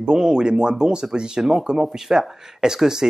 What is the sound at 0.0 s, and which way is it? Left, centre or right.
Speech, centre.